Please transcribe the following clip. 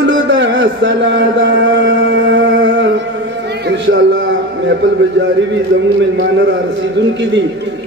دا سلا ده. انشاءالله محفل به جاري وي، زموږ مېلمانه را رسېدونکي دي.